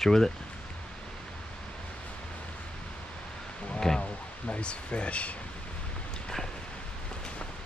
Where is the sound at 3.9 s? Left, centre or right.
Centre.